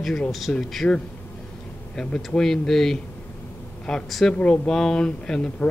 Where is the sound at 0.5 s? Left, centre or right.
Centre.